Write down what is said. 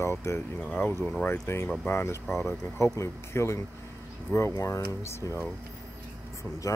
Thought that, you know, I was doing the right thing by buying this product and hopefully killing grubworms, you know, from